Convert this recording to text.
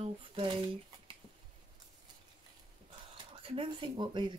The, I can never think what these are.